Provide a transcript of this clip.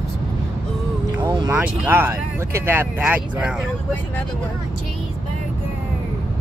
Oh my God, look at that background. What's another one? Cheeseburger.